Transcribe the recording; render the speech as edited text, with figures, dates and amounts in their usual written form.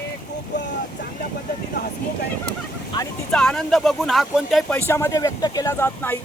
खूप चांगल्या पद्धतीनं हसमुख आहे आणि तिचा आनंद बघून हा कोणत्याही पैशामध्ये व्यक्त केला जात नाही.